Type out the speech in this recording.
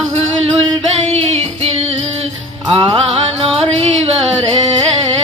அஹ்லுல் பைத்தில் ஆனோர் இவரே.